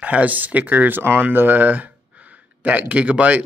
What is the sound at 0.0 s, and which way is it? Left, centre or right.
Speech, right.